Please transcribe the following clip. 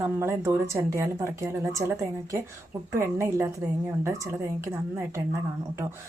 നമ്മളെന്തോരം ചെരണ്ടിയാലും പറിക്കിയാലും അല്ല, ചില തേങ്ങയ്ക്ക് ഒട്ടും എണ്ണയില്ലാത്ത തേങ്ങയുണ്ട്, ചില തേങ്ങയ്ക്ക് നന്നായിട്ട് എണ്ണ കാണും കേട്ടോ.